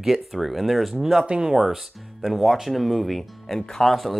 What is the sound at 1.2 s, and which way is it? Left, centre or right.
Speech, right.